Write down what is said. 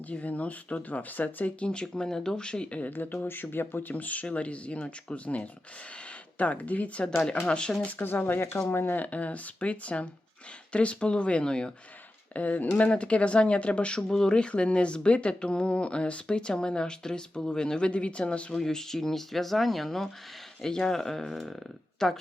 92. Все, цей кінчик в мене довший, для того, щоб я потім зшила різиночку знизу. Так, дивіться далі. Ага, ще не сказала, яка в мене спиця. 3,5. У мене таке в'язання треба, щоб було рихле, не збите, тому спиця в мене аж 3,5. Ви дивіться на свою щільність в'язання, але я так.